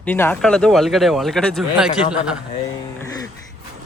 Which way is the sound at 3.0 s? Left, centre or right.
Centre.